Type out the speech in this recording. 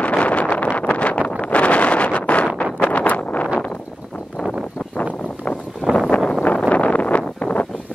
(no speech)